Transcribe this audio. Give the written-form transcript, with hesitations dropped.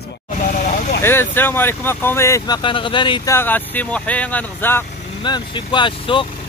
إذن السلام عليكم، aqa-wem ay aytma, aqa-neɣ danita ɣar Ssi Muḥi, ad nexzar mamec igga ssuq.